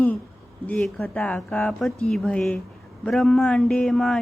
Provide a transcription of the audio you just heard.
देखता कापती भये. ब्रह्मांडे.